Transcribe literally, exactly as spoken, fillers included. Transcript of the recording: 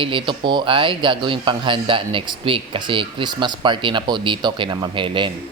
Ito po ay gagawing panghanda next week kasi Christmas party na po dito kina Ma'am Helen.